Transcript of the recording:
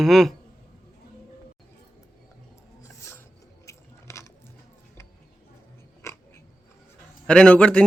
అరే నువ్వు కూడా తిని.